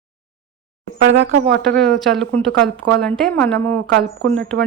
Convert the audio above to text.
ఎప్పటిదాకా వాటర్ చల్లుకుంటూ కలుపుకోవాలంటే మనము కలుపుకున్నటువంటి.